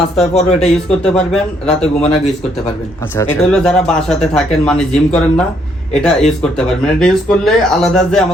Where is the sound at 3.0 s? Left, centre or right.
Centre.